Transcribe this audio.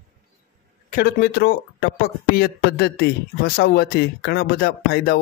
ખેડૂત મિત્રો, ટપક પિયત પદ્ધતિ વસાવવાથી ઘણા બધા ફાયદાઓ.